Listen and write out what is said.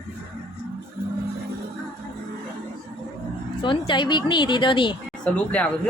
สนใจวิกนี่ติเดี๋ยวนี้ สรุปแล้วก็คือ